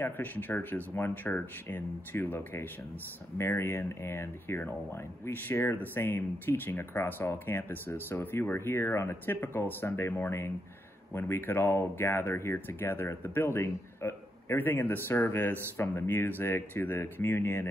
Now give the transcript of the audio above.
Christian Church is one church in two locations, Marion and here in Oelwein. We share the same teaching across all campuses, so if you were here on a typical Sunday morning when we could all gather here together at the building, everything in the service, from the music to the communion